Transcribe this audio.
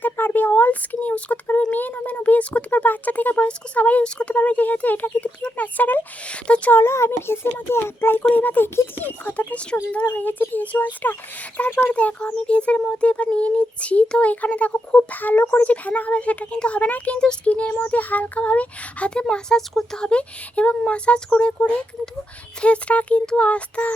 পারবে, all skin use করতে পারবে, মেন ওমেন উভয় ইউজ করতে পারবে, বাচ্চা থেকে বয়স্ক সবাই ইউজ করতে পারবে, যেহেতু এটা কিন্তু পিওর ন্যাচারাল। তো চলো আমি ফেসের মধ্যে অ্যাপ্লাই করে এবার দেখিয়ে দিই কতটা সুন্দর হয়েছে ফেস ওয়াশটা। তারপর দেখো আমি ফেসের মধ্যে এবার নিয়ে নিচ্ছি। তো এখানে দেখো খুব ভালো করে যে ফেনা হবে সেটা কিন্তু হবে না, কিন্তু স্কিনের মধ্যে হালকাভাবে হাতে মাসাজ করতে হবে এবং মাসাজ করে করে কিন্তু ফেসটা কিন্তু আস্তে।